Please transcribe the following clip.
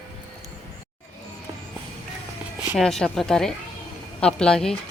हे अशा प्रकारे आपलाही.